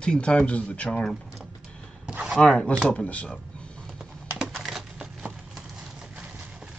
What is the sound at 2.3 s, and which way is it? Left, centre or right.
Speech, centre.